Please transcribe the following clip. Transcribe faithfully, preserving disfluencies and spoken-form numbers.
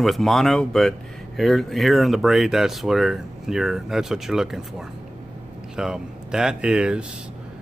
With mono, but here, here in the braid, that's where you're, that's what you're looking for. So that is.